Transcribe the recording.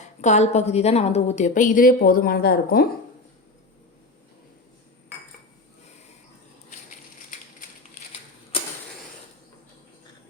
கால் பகுதி தான் நான் வந்து ஊற்றி வைப்பேன். இதுவே போதுமானதாக இருக்கும்.